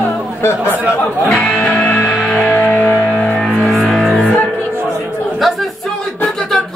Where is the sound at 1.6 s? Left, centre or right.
Left.